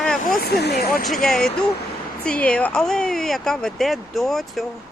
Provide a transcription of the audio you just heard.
Восени, отже, я йду цією алеєю, яка веде до цього.